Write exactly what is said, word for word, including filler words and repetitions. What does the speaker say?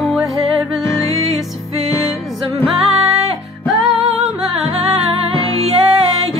Ahead, release your fears of my, oh my, yeah.